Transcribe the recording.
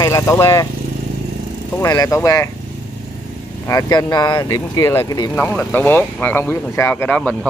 Này là tổ B, khúc này là tổ B. Trên điểm kia là cái điểm nóng là tổ 4, mà không biết làm sao cái đó mình không.